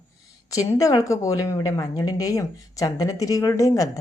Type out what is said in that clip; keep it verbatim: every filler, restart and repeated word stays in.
ചിന്തകൾക്ക് പോലും ഇവിടെ മഞ്ഞളിന്റെയും ചന്ദനത്തിരികളുടെയും ഗന്ധം.